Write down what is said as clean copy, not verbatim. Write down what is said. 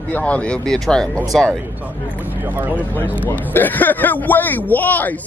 Be a Harley. It would be a Triumph. I'm sorry. It wouldn't be a Harley no matter what. Wait, why?